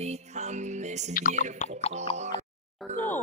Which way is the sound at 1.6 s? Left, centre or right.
Left.